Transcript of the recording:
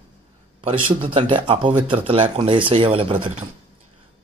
పరిశుద్ధత అంటే అపవిత్రత లేకుండా యేసయ్య వలె బ్రతకటం.